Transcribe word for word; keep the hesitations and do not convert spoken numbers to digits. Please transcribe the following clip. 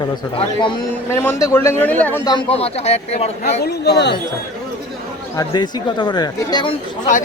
ষোলোশো টাকা। আর কমের মধ্যে গোল্ডেন গুলো নিলে এখন দাম কম আছে, হাজার টাকা বারোশো টাকা। আচ্ছা, আর দেশি কত করে? দেশে এখন সাড়ে।